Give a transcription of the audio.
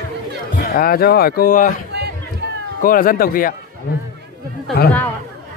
À, cho hỏi cô, cô là dân tộc gì ạ? Dân tộc Dao ạ.